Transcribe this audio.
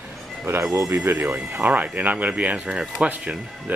But I will be videoing. All right, and I'm going to be answering a question.